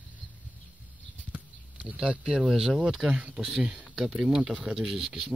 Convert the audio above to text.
Итак, первая заводка после капремонта в Хадыженске.